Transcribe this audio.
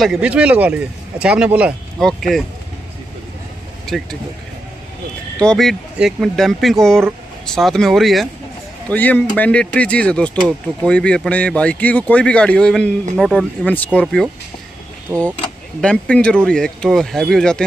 लगे बीच में ही लगवा लिए। अच्छा आपने बोला है, ओके ठीक ठीक ओके। तो अभी एक मिनट डैम्पिंग और साथ में हो रही है, तो ये मैंडेटरी चीज़ है दोस्तों। तो कोई भी अपने बाइक की कोई भी गाड़ी हो, even not on even Scorpio, तो डैम्पिंग ज़रूरी है। एक तो हैवी हो जाते हैं।